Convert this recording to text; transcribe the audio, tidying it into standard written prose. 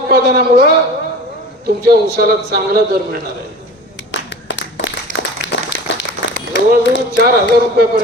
उत्पादनामुळं तुमच्या ऊसाला चांगला दर मिळणार आहे. जवळजवळ 4000 रुपयापर्यंत.